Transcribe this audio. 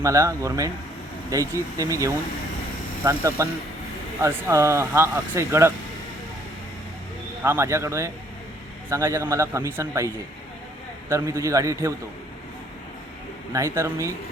मला गव्हर्मेंट द्यायची, ते मी घेऊन शांत. पण हा अक्षय गडक हा माझ्याकडे सांगायचा का मला कमिशन पाहिजे तर मी तुझी गाडी ठेवतो, नाहीतर मी.